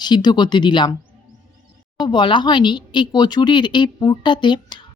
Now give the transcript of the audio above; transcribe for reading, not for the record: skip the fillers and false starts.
সিদ্ধ করতে দিলাম। তো বলা হয়নি, এই কচুরির এই পুরটাতে।